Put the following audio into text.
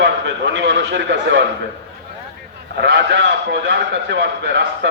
আসবে, ধনী মানুষের কাছে আসবে, রাজা প্রজার কাছে আসবে, রাস্তা।